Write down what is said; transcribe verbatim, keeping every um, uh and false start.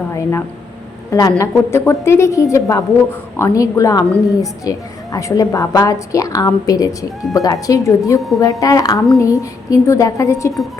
হয় না। রান্না করতে করতে দেখি যে বাবু অনেকগুলো আম নিয়ে এসছে। আসলে বাবা আজকে আম পেড়েছে। গাছে যদিও খুব একটা আর আম নেই, কিন্তু দেখা যাচ্ছে টুকটুক।